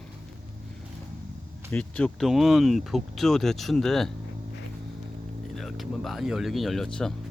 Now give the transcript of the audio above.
이쪽 동은 복조 대추인데 이렇게 뭐 많이 열리긴 열렸죠.